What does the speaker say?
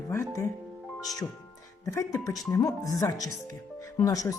Що? Давайте почнемо з зачіски. У нашого.